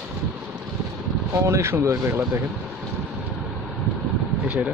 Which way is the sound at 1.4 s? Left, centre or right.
Right.